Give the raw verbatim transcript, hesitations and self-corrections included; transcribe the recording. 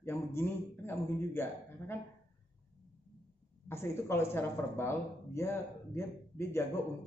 Yang begini kan nggak mungkin juga, karena kan A S I itu kalau secara verbal dia dia dia jago untuk.